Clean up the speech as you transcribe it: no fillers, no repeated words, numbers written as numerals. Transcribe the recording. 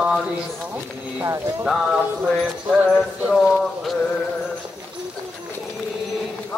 Nas przestróży.